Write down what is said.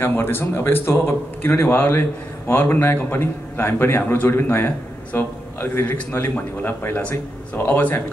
काम गर्दैछौँ। अब यस्तो हो, अब किनभने उहाँहरू पनि नयाँ कम्पनी र हामी पनि, हाम्रो जोडी पनि नयाँ, सो अलिकति रिस्क नलिउँ भन्ने होला पहिला चाहिँ। सो अब चाहिँ हामी।